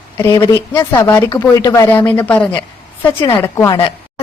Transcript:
രേവതി, ഞാൻ സവാരിക്ക് പോയിട്ട് വരാമെന്ന് പറഞ്ഞ് സച്ചി നടക്കുവാണ്.